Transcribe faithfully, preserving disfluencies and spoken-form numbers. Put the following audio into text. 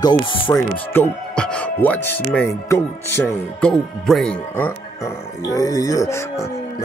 Go frames, go watch man, go chain, go rain. Uh, uh, yeah, yeah. Uh,